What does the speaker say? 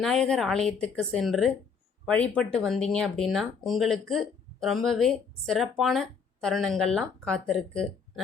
விநாயகர் ஆலயத்துக்கு சென்று வழிபட்டு வந்தீங்க அப்படின்னா உங்களுக்கு ரொம்பவே சிறப்பான தருணங்கள்லாம் காத்திருக்கு.